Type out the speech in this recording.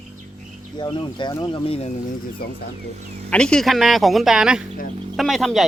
เกี่ยวนู่นแถวนู้นก็มีหนึ่งมีอยู่สองสามจุด อันนี้คือคันนาของคุณตานะ ครับ ทำไมทำใหญ่